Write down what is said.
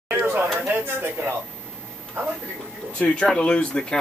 Hairs on her head sticking up. I like to be with you. To try to lose the